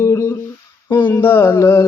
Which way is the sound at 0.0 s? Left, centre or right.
Left.